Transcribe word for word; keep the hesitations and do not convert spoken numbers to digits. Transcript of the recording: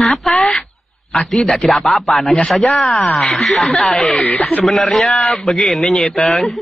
Apa? Ah, tidak, tidak apa-apa, nanya saja. Hai. Sebenarnya begini, Nyi Iteung.